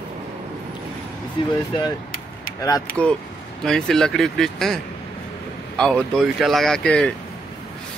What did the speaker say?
इसी वजह से रात को कहीं से लकड़ी उकड़ी है और दो ईटा लगा के।